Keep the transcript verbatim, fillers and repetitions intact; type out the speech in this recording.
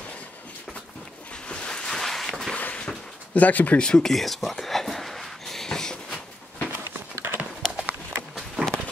It's actually pretty spooky as fuck.